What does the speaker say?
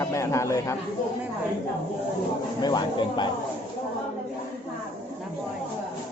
แม่ทานเลยครับ ไม่หวาน ไม่หวานเกินไป น้ำอ้อย